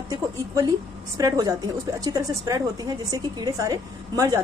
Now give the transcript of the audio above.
देखो equally spread हो जाती है, उस पर अच्छी तरह से स्प्रेड होती है, जिससे कि कीड़े सारे मर जाते।